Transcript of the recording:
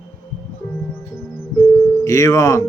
Ivan.